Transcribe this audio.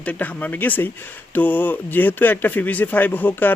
একটা হাম্মামে গেছেই। তো যেহেতু একটা PVC pipe হোক আর